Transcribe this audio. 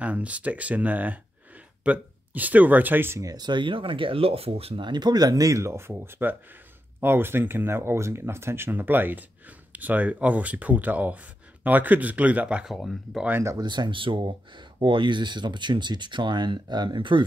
and sticks in there, but you're still rotating it, so you're not going to get a lot of force in that, and you probably don't need a lot of force, but I was thinking that I wasn't getting enough tension on the blade, so I've obviously pulled that off. Now I could just glue that back on, but I end up with the same saw, or I use this as an opportunity to try and improve.